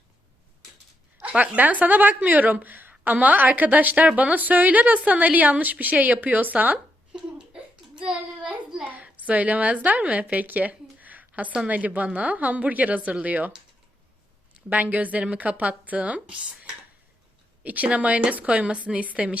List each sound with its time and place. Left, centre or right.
1.2 s a woman's voice: right
7.1 s a sound: centre
8.8 s a woman's voice: right
14.7 s a woman's voice: right